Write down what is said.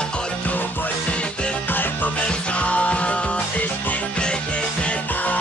Und du Muschi bist ein Muffelstar. Ich lieb dich jeden Tag.